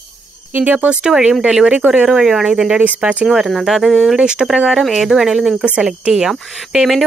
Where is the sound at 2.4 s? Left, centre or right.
Centre.